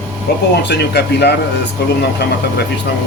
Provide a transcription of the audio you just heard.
Po połączeniu kapilar z kolumną chromatograficzną.